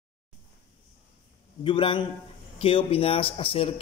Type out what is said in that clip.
Yubran, ¿qué opinás acerca